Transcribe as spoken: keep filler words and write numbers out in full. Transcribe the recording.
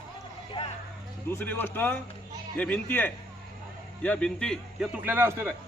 दुसरी गोष्ट, या भिंती आहे, या भिंती या तुटलेल्या अवस्थेत आहे.